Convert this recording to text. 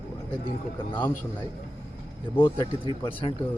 అంటే దీనికి ఒక నామ్స్ ఉన్నాయి. అబోవ్ 33%